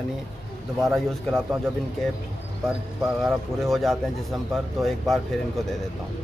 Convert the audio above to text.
दोबारा यूज़ कराता हूँ। जब इनके पर वगैरह पूरे हो जाते हैं जिस्म पर तो एक बार फिर इनको दे देता हूँ।